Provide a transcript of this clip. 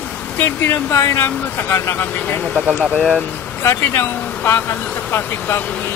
Diyan din ang bahay namin, matagal na kami dyan. Ay, matagal na kayan. Dati nangungupahan kami sa Pasig bago.